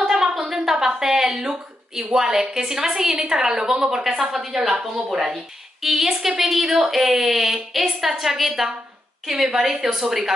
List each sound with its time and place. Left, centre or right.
0.0 s a sound: centre
2.1 s a woman's voice: centre
5.2 s a woman's voice: centre
9.5 s speech: right